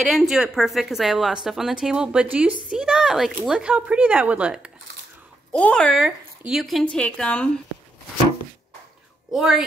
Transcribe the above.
I didn't do it perfect because I have a lot of stuff on the table, but do you see that? Like, look how pretty that would look. Or you can take them, or